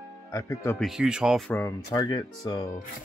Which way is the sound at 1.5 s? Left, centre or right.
Centre.